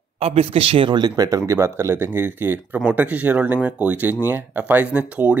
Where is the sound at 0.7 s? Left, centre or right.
Right.